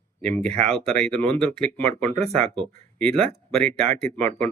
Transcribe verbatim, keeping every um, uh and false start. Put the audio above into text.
ನಿಮ್ಗೆ ಯಾವ ತರ ಇದನ್ನ ಒಂದು ಕ್ಲಿಕ್ ಮಾಡ್ಕೊಂಡ್ರೆ ಸಾಕು, ಇಲ್ಲ ಬರೀ ಡಾಟ್ ಇದು ಮಾಡ್ಕೊಂಡ್ರೆ.